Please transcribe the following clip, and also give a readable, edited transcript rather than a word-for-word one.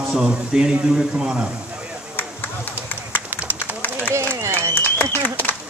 So Danny Duga, come on up. Dan.